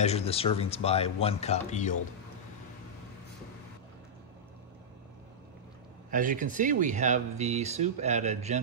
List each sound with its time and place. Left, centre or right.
0.0 s speech: centre
6.0 s speech: centre